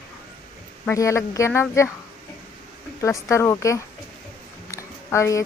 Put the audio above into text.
बढ़िया लग गया ना अब जो प्लास्टर होके। और ये।